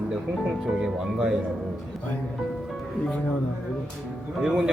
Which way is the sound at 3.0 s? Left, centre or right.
Left.